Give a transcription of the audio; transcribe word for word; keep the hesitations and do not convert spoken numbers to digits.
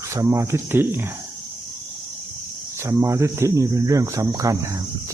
สัมมาทิฏฐิ สัมมาทิฏฐินี่เป็นเรื่องสำคัญ